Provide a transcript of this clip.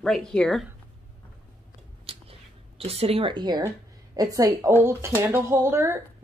Right here. Just sitting right here. It's a old candle holder.